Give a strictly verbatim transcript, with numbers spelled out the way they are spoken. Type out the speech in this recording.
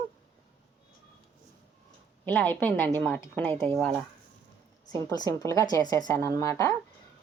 ఇలా అయిపోయిందండి మా టిఫిన్ అయితే ఇవాళ. సింపుల్ సింపుల్గా చేసేసాను అనమాట.